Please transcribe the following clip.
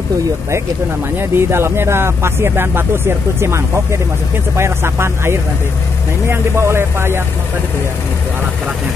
Itu Yutek itu namanya, di dalamnya ada pasir dan batu sirtu Cimangkok ya, dimasukin supaya resapan air nanti. Nah, ini yang dibawa oleh Pak Yatno tadi tuh ya, itu alat beratnya.